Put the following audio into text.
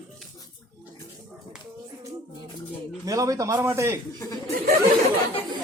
મેલાભાઈ, તમારા માટે એક.